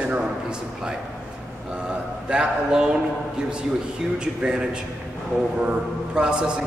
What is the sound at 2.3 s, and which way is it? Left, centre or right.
Speech, centre.